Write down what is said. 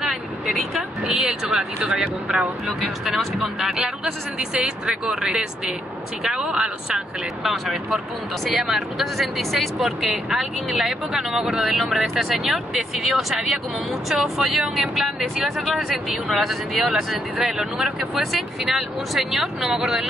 Enterica y el chocolatito que había comprado. Lo que os tenemos que contar. La ruta 66 recorre desde Chicago a Los Ángeles. Vamos a ver, por punto. Se llama Ruta 66 porque alguien en la época, no me acuerdo del nombre de este señor, decidió, o sea, había como mucho follón en plan de si iba a ser la 61, la 62, la 63, los números que fuesen. Al final, un señor, no me acuerdo del